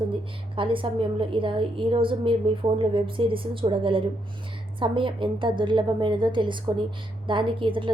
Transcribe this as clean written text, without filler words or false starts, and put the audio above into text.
ఖాళీ సమయంలో ఈరోజు మీరు మీ ఫోన్లో వెబ్ సిరీస్ను చూడగలరు. సమయం ఎంత దుర్లభమైనదో తెలుసుకొని దానికి ఇతరుల.